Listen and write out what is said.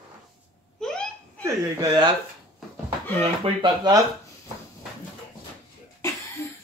C'est dégueulasse. J'ai même pas les patates.